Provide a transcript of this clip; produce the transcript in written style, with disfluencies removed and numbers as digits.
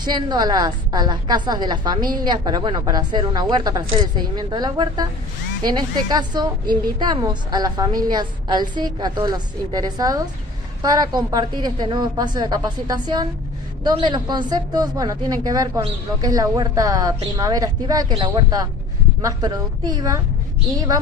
Yendo a las casas de las familias para, bueno, para hacer una huerta, para hacer el seguimiento de la huerta. En este caso, invitamos a las familias al SIC, a todos los interesados, para compartir este nuevo espacio de capacitación, donde los conceptos, bueno, tienen que ver con lo que es la huerta primavera estival, que es la huerta más productiva, y vamos.